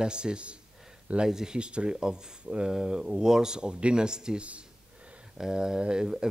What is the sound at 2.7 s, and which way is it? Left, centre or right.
Speech, centre.